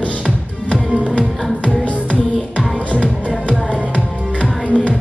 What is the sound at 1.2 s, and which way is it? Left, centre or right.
Music, left.